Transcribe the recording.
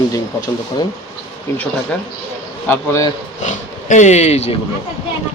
পছন্দ করেন 300 টাকা। তারপরে এই যেগুলো।